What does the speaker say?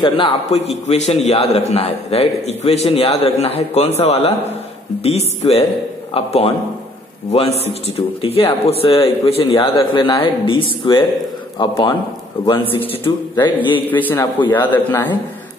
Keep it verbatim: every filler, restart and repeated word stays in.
करना, आपको एक इक्वेशन याद रखना है, राइट। इक्वेशन याद रखना है, कौन सा वाला, D square upon one sixty two, ठीक है। आपको इक्वेशन याद रख लेना है, D square upon one sixty two, right. ये इक्वेशन आपको याद रखना है।